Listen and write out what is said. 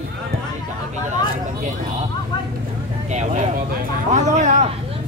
Kèo nè. Thôi à.